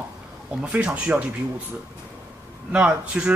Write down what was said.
我们非常需要这批物资。那其实。